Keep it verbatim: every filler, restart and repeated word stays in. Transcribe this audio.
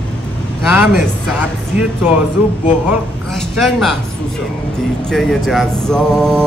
طعم سبزی تازه و باحال قشنگ محسوسه. تیکه جذاب.